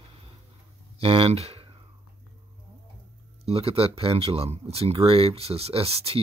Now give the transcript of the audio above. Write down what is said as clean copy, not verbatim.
And look at that pendulum. It's engraved. It says ST.